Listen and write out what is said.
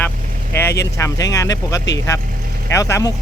แอร์เย็นฉ่ำใช้งานได้ปกติครับ L3